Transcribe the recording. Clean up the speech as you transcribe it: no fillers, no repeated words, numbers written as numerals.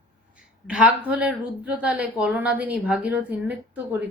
ঢাক ঢোলের রুদ্রতালে কলনাদিনী ভাগীরথী নৃত্য।